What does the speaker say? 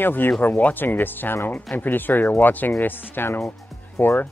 Of you who are watching this channel, I'm pretty sure you're watching this channel for